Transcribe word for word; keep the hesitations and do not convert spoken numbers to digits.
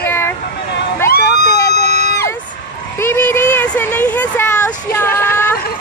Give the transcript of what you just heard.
Here, Michael Bivins. B B D is in his house, y'all.